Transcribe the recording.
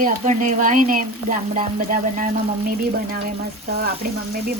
આપણને એવા ને ગામડામાં બધા બનાવે, મમ્મી બી બનાવે મસ્ત, આપણી મમ્મી બી.